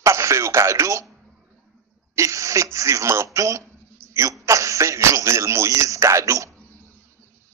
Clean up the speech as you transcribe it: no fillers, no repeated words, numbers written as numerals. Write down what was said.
Pap fè yo kado, efektivman tou, yo pap fè Jovenel Moïse kado.